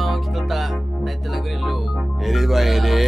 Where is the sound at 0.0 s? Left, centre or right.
Centre.